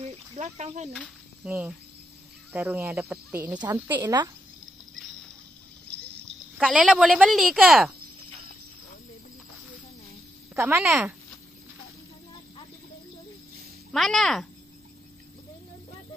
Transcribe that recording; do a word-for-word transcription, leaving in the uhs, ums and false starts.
Belakang sana. Ni. Terung yang ada petik ni cantik lah. Kak Lela boleh beli ke? Boleh beli kat dia sana. Kat mana? Kat dia sana ada budak Indon. Mana? Budak Indon tu ada.